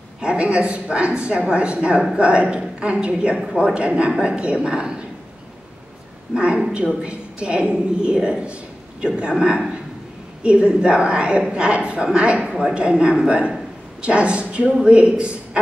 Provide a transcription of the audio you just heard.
Having a sponsor was no good until your quota number came up. Mine took 10 years to come up, even though I applied for my quota number just 2 weeks.